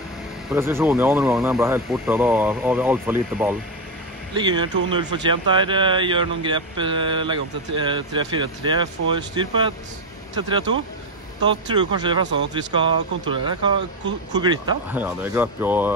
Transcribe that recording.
Presisjonen i andre omgang, den ble helt borte, og da har vi altfor lite ball. Ligger under 2-0 fortjent der, gjør noen grep, legger om til 3-4-3, får styr på et til 3-2. Da tror kanskje de fleste at vi skal kontrollere det. Hvor glipp det? Ja, det glapp jo.